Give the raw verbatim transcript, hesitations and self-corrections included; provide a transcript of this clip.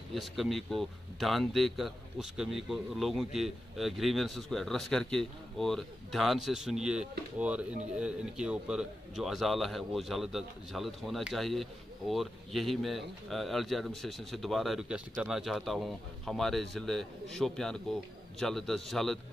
इस कमी को ध्यान देकर, उस कमी को, लोगों के ग्रीवेंसेस को एड्रेस करके और ध्यान से सुनिए और इन इनके ऊपर जो अजाला है वो जल्द जल्द होना चाहिए। और यही मैं L G administration से दोबारा रिक्वेस्ट करना चाहता हूँ, हमारे ज़िले शोपियान को जल्द अज जल्द।